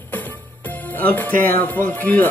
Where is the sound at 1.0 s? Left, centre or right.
Left.